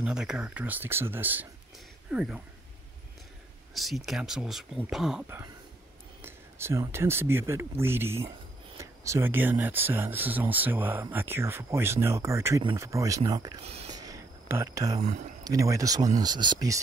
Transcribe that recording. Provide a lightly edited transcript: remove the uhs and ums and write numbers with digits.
Another characteristics of this. There we go. Seed capsules will pop. So it tends to be a bit weedy. So again, that's this is also a cure for poison oak, or a treatment for poison oak. But anyway, this one's the species.